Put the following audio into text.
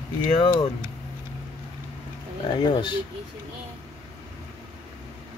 Yun. Ayos. Gigising eh.